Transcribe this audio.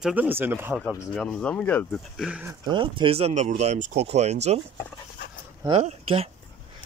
Getirdi mi seni parka, bizim yanımıza mı geldin? Ha? Teyzen de buradaymış, Coco Angel. Ha? Gel.